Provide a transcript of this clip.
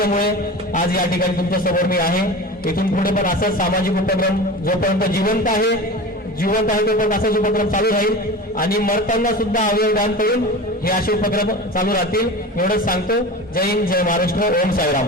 त्यामुळे आज या ठिकाणी तुमच्या समोर मी आहे. इथून पुढे पण असाच सामाजिक उपक्रम जोपर्यंत जिवंत आहे तोपर्यंत असाच उपक्रम चालू राहील आणि मरताना सुद्धा अवयवदान करून हे असे उपक्रम चालू राहतील, एवढंच सांगतो. जय हिंद, जय महाराष्ट्र, ओम साईराम.